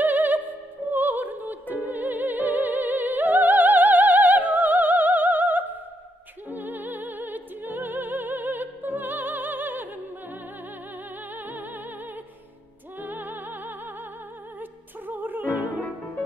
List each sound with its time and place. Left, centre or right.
0.0 s music: right
11.3 s music: right
13.0 s music: right